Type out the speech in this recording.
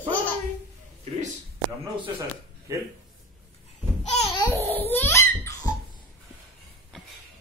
Bye. Krrish, Ramna उसके साथ खेल।